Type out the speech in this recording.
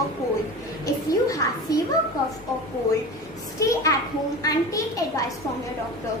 Cold. If you have fever, cough or cold, stay at home and take advice from your doctor.